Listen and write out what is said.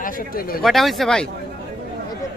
কয়টা হয়েছে ভাই?